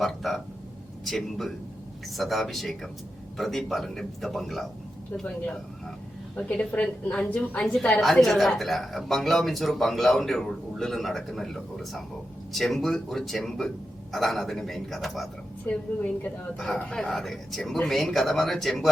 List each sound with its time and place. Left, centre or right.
0.0 s speech: centre
6.3 s a woman's voice: centre
7.6 s speech: centre
15.6 s a woman's voice: left
16.7 s speech: centre